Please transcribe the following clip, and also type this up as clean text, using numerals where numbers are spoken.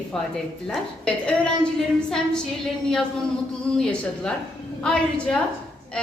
İfade ettiler. Evet, öğrencilerimiz hem şiirlerini yazmanın mutluluğunu yaşadılar. Ayrıca